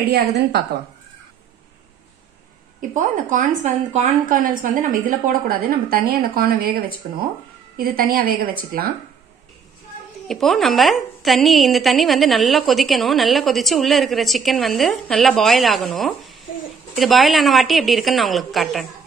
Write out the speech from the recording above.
Ready ஆகுதுன்னு பார்க்கலாம். இப்போ இந்த கார்ன் கர்னல்ஸ் வந்து நம்ம இதில் போடக்கூடாது. நம்ம தனியாக இந்த கார்னை வேக வச்சுக்கணும். இது தனியாக வேக வச்சுக்கலாம். இப்போ நம்ம இந்த தண்ணி வந்து நல்லா கொதிக்கணும். நல்லா கொதிச்சு உள்ளே இருக்கிற சிக்கன் வந்து நல்லா பாயில் ஆகணும். இது பாயில் ஆன வாட்டி எப்படி இருக்குன்னு நான் உங்களுக்கு காட்டுறேன்.